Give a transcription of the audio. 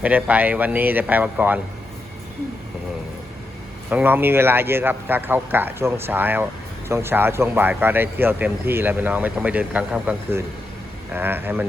ไม่ได้ไปวันนี้จะไปวันก่อน น้องๆมีเวลาเยอะครับ ถ้าเข้ากะช่วงสายช่วงเช้าช่วงบ่ายก็ได้เที่ยวเต็มที่แล้วพี่น้องไม่ต้องไปเดินกลางค่ำกลางคืน ให้มัน